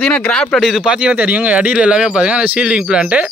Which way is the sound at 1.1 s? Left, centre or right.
Right.